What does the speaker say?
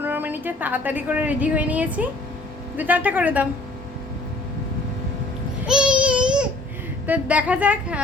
15 মিনিটে তাড়াতাড়ি করে রেডি হয়ে নিয়েছি। দু চারটা করে দাও। তো দেখা যাক।